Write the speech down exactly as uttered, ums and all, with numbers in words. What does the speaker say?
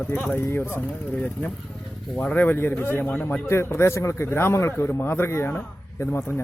നടത്തിയിട്ടുള്ള ഈ ഒരു സംഘ ഒരു യജ്ഞം വളരെ വലിയൊരു വിജയമാണ്. മറ്റ് പ്രദേശങ്ങൾക്ക്, ഗ്രാമങ്ങൾക്ക് ഒരു മാതൃകയാണ് എന്ന് മാത്രം ഞാൻ.